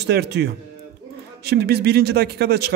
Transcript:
Göstertiyor. Şimdi biz birinci dakikada çıkarıyoruz.